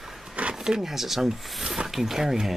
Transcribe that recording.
Thing has its own fucking carry handle.